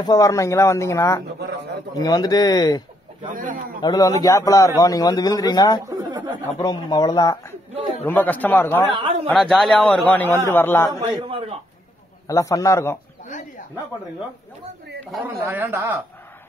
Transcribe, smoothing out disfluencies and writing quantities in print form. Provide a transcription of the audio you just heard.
வரணும். இங்கெல்லாம் வந்தீங்கன்னா இங்கே வந்துட்டு நடுவில் வந்து கேப்லாம் இருக்கும். நீங்கள் வந்து விழுந்துட்டீங்கன்னா அப்புறம் அவ்வளோதான், ரொம்ப கஷ்டமாக இருக்கும். ஆனால் ஜாலியாகவும் இருக்கும். நீங்கள் வந்துட்டு வரலாம், நல்லா ஃபன்னாக இருக்கும். என்ன பண்றீங்க? ஏன்டா?